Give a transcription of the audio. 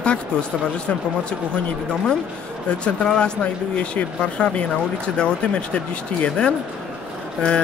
Kontaktu z Towarzystwem Pomocy Głuchoniewidomym. Centrala znajduje się w Warszawie na ulicy Deotymy 41.